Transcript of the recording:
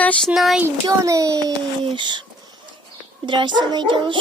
Наш найденыш. Здрасте, найденыш.